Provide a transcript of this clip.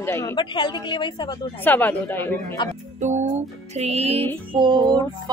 जाएगी। But health के लिए वही 2.25 2.25 2.5 ओके। अब 2 3 4।